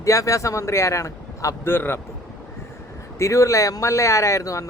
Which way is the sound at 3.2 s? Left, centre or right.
Left.